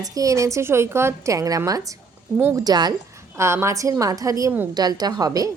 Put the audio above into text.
আজকে এনেছে সৈকত ট্যাংরা মাছ, মুগ ডাল, মাছের মাথা দিয়ে মুগ ডালটা হবে।